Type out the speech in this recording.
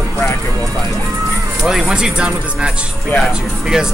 Bracket will find it. Well, once you're done with this match, we got you. Because